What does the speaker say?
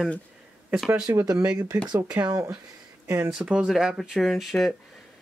And especially with the megapixel count and supposed aperture and shit.